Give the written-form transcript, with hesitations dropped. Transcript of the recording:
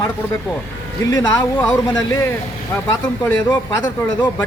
ಮಾಡಿಕೊಡ್ಬೇಕು. ಇಲ್ಲಿ ನಾವು ಅವ್ರ ಮನೆಯಲ್ಲಿ ಬಾತ್ರೂಮ್ ತೊಳೆಯೋದು, ಪಾತ್ರೆ ತೊಳೆಯೋದು, ಬಟ್ಟೆ.